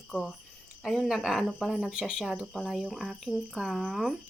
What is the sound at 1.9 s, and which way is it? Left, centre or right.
Speech, centre.